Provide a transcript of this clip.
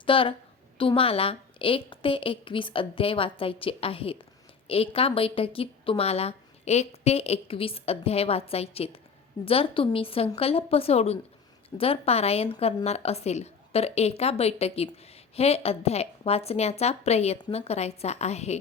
तर तुम्हाला 1 ते 21 अध्याय वाचायचे आहेत. एका बैठकीत तुम्हाला 1 ते 21 अध्याय वाचायचेत. जर तुम्ही संकल्प सोडून जर पारायण करणार असेल तर एका बैठकीत हे अध्याय वाचण्याचा प्रयत्न करायचा आहे.